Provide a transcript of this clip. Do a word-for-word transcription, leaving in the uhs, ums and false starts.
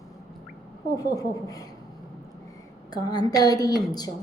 ഓഹോ ഹോ, കാന്താരിയും.